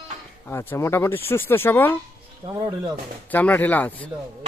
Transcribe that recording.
আচ্ছা, মোটামুটি সুস্থ সবল, চামড়াও ঢিলা আছে। চামড়া ঢিলা আছে। ঢিলা আছে।